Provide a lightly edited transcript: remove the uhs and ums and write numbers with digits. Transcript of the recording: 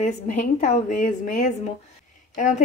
Bem talvez mesmo, eu não